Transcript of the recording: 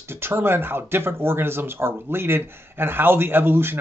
Determine how different organisms are related and how the evolutionary